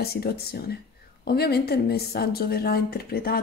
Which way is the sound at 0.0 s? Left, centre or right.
Left.